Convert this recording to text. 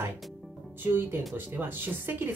い。注意点としては、出席率。